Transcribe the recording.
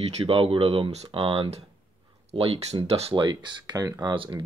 YouTube algorithms and likes and dislikes count as